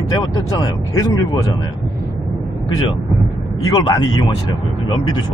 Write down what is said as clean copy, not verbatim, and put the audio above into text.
뗐잖아요. 계속 밀고 가잖아요. 그죠? 이걸 많이 이용하시라고요. 그럼 연비도 좋아.